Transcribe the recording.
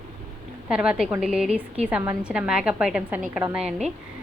తర్వాత కొన్ని లేడీస్కి సంబంధించిన మేకప్ ఐటమ్స్ అన్నీ ఇక్కడ ఉన్నాయండి.